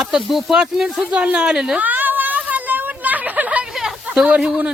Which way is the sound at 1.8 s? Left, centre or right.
Right.